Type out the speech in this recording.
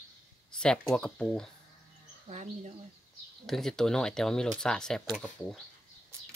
แซ่บกว่ากะปู หวานพี่น้องเอ้ย ถึงสิโตน้อยแต่ว่ามีรสชาติแซ่บกว่ากะปู